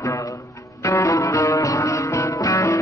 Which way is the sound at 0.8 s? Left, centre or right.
Left.